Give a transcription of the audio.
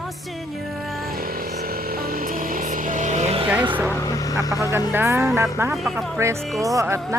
Lost in your eyes, under your spell. Ayan guys, so napakaganda at napaka-presko at.